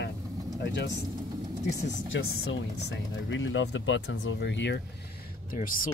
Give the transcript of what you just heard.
This is just so insane. I really love the buttons over here. They're so